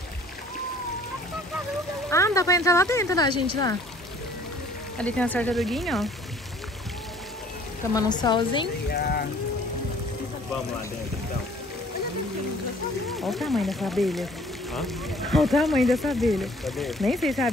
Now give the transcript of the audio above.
Ah, dá pra entrar lá dentro, lá, gente, lá. Ali tem uma tartaruguinha, ó. Tomando um solzinho. Vamos lá dentro, então. Olha o tamanho dessa abelha. Hã? Olha o tamanho dessa abelha. Cadê? Nem sei se a